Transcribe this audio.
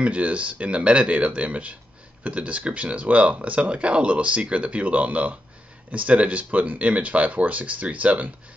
Images in the metadata of the image. Put the description as well. That's kind of a little secret that people don't know. Instead of just putting image 54637.